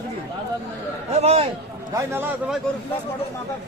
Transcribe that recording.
ভাই গাই মেলা আছে ভাই, গরু।